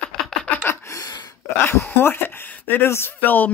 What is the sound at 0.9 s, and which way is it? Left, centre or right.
Gasp, left.